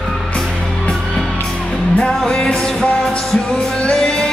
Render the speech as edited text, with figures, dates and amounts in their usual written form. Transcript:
Now it's far too late.